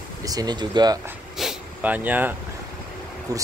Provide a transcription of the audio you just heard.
Di sini juga banyak kursi.